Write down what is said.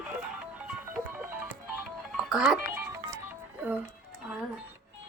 ออกัส เออมาแล้วแหละ